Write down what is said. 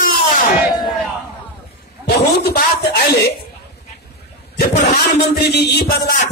बहुत बात अयलै जे प्रधानमंत्री जी ई बदला।